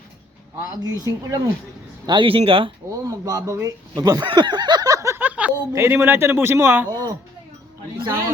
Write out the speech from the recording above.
Aagising ko lang eh. Nagising ka? Oo, magbabawi. Oo, Kainin mo lahat yan, ubusin mo ha. Oo. Isa.